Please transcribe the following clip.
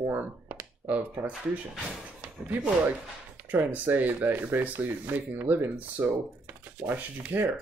Form of prostitution. And people are like trying to say that you're basically making a living, so why should you care?